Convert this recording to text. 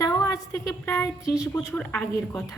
তাও আজ থেকে প্রায় 30 বছর আগের কথা।